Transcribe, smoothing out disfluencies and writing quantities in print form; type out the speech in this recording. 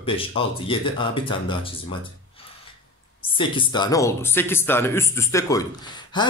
5, 6, 7. Aa, bir tane daha çizeyim hadi. 8 tane oldu. 8 tane üst üste koyduk. Her